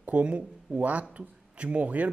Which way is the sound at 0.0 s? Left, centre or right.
Right.